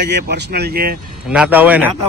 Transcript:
જે પર્સનલ જે નાતા હોય ને. નાતા.